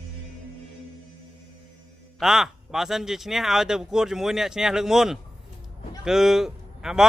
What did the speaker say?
តោះបើសិនជាឈ្នះឲ្យទៅប្រកួតជាមួយអ្នកឈ្នះលើកមុនគឺអាប។